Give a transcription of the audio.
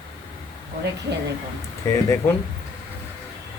করে খেয়ে দেখুন। খেয়ে দেখুন।